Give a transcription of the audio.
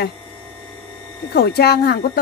Cái khẩu trang hàng cotton.